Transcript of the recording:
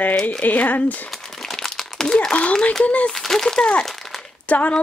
And yeah, oh my goodness, look at that. Donald.